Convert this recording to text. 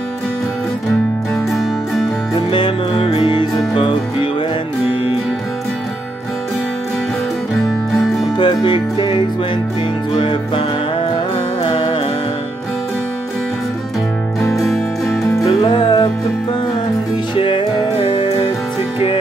The memories of both you and me, on perfect days when things were fine. The love, the fun we shared together.